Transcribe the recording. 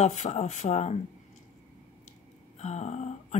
Of